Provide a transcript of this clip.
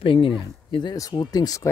അപ്പോൾ ഇങ്ങനെയാണ് ഇത് സൂത്തിങ് സ്ക്വയർ.